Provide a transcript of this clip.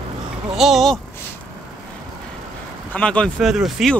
Or am I going further afield?